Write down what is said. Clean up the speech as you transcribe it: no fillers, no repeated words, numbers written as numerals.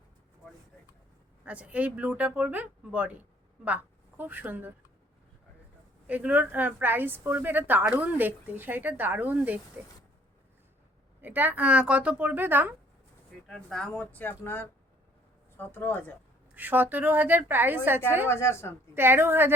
বডিটা এটা। আচ্ছা, এই ব্লুটা পড়বে বডি। বাহ, খুব সুন্দর। শাড়িটা। এগুলোর প্রাইস পড়বে, এটা দারুণ দেখতে, এই শাড়িটা দারুণ দেখতে। এটা কত পড়বে দাম? এটার দাম হচ্ছে আপনার 17,000। 17,000 প্রাইস আছে। 13,000 সামথিং। 13,000।